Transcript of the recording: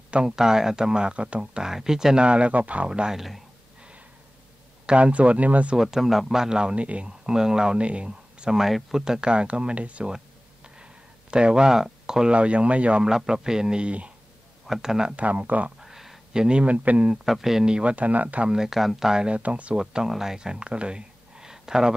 ต้องตายอาตมาก็ต้องตายพิจารณาแล้วก็เผาได้เลย การสวดนี่มันสวดสำหรับบ้านเรานี่เองเมืองเรานี่เองสมัยพุทธกาลก็ไม่ได้สวด แต่ว่าคนเรายังไม่ยอมรับประเพณี วัฒนธรรมก็ เดี๋ยวนี้มันเป็นประเพณีวัฒนธรรมในการตายแล้วต้องสวดต้องอะไรกันก็เลย ถ้าเรา